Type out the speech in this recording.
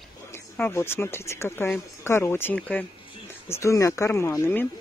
А вот, смотрите, какая коротенькая, с двумя карманами.